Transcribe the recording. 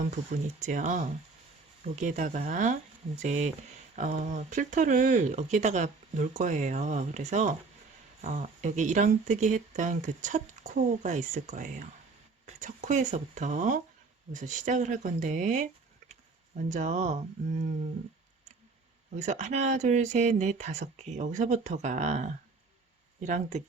부분 있죠. 여기에다가 이제 필터를 여기에다가 놓을 거예요. 그래서 여기 이랑뜨기 했던 그 첫 코가 있을 거예요. 그 첫 코에서부터 여기서 시작을 할 건데, 먼저 여기서 하나, 둘, 셋, 넷, 다섯 개, 여기서부터가 이랑뜨기.